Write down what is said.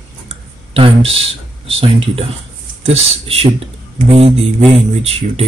times sine theta. This should be the way in which you take.